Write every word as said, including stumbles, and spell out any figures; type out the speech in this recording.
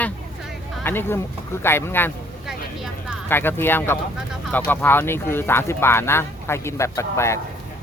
ใช่ค่ะ อันนี้คือคือไก่เหมือนกัน ไก่กระเทียมจ้ะ ไก่กระเทียมกับกับกะเพรานี่คือ สามสิบ บาทนะ ใครกินแบบแปลก